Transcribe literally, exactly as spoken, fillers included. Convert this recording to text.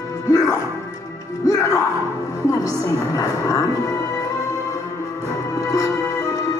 Never! Never! Never say never.